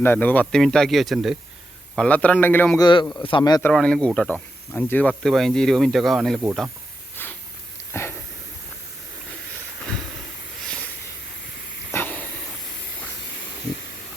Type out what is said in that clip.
ഉണ്ടായിരുന്നു. ഇപ്പോൾ 10 മിനിറ്റ് ആക്കി വെച്ചിട്ടുണ്ട്. വെള്ളം എത്ര ഉണ്ടെങ്കിലും നമുക്ക് സമയം എത്ര വേണമെങ്കിലും കൂട്ടാം. 5, 10, 15, 20 മിനിറ്റൊക്കെ വേണമെങ്കിലും കൂട്ടാം.